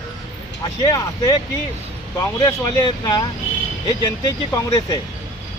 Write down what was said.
असे असे की काँग्रेसवाले आहेत ना, हे जनतेची काँग्रेस आहे.